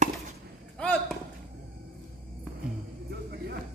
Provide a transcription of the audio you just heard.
Out.